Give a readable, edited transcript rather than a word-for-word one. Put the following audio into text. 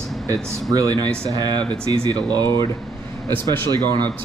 It's really nice to have. It's easy to load, especially going up